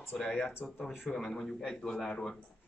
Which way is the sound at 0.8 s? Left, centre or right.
Centre.